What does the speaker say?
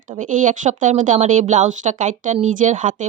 তবে এই এক সপ্তাহের মধ্যে আমার এই ব্লাউজটা কাইটটা নিজের হাতে।